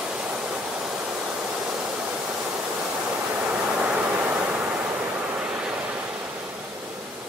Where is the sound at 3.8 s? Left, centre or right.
Centre.